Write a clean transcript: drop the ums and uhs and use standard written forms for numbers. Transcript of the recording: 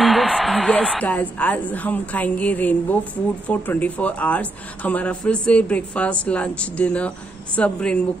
Yes guys, आज हम खाएंगे rainbow food for 24 hours. हमारा फिर से breakfast, lunch, dinner सब रेनबो।